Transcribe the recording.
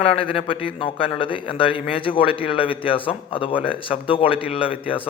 ഇതിനെപ്പറ്റി നോക്കാനുള്ളത്. എന്തായാലും ഇമേജ് ക്വാളിറ്റിയിലുള്ള വ്യത്യാസം, അതുപോലെ ശബ്ദ ക്വാളിറ്റിയിലുള്ള വ്യത്യാസം.